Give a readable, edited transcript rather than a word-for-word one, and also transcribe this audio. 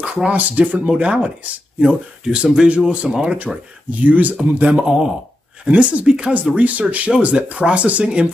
Across different modalities. You know, do some visual, some auditory, use them all. And this is because the research shows that processing